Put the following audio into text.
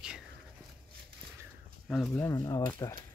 Mana bular mana avatar.